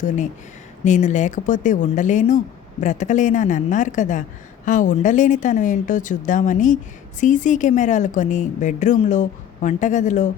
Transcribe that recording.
నేను లేకపోతే ఉండలేను, బ్రతకలేను అని అన్నారు కదా, ఆ ఉండలేనితనం ఏంటో చూద్దామని సీసీ కెమెరాలు కొని బెడ్రూమ్లో, వంటగదిలో.